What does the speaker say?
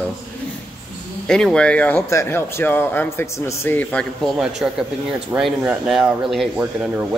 Anyway, I hope that helps y'all. I'm fixing to see if I can pull my truck up in here. It's raining right now. I really hate working under a wet